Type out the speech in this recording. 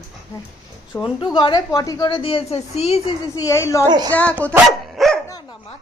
হ্যাঁ, সন্টু ঘরে পটি করে দিয়েছে। C C C C, এই লজ্জা কোথায়? না না মা।